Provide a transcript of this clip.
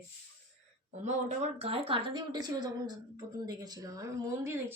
মামা, ওটা আমার গায়ে কাটা দিয়ে উঠেছিল তখন প্রথম দেখেছিলাম, আমি মন দিয়ে দেখছি।